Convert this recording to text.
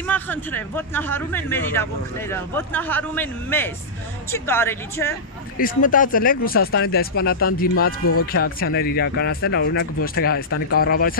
Հիմա խնդրեմ, ոտնահարում են մեր իրավունքները, ոտնահարում են մեզ։ Չի կարելի, չէ՞։ Իսկ մտածել եք Ռուսաստանի դեսպանատան դիմաց բողոքի ակցիաներ իրականացնել, օրինակ ոչ թե Հայաստանի կառավարության։